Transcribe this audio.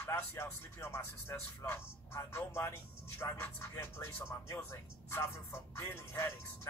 Last year I was sleeping on my sister's floor. Had no money, struggling to get place on my music, suffering from daily headaches.